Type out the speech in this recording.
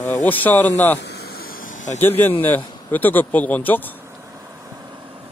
Ош шаарына келгенине өтө көп болгон жок.